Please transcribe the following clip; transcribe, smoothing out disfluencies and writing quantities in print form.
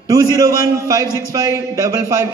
201 565 55.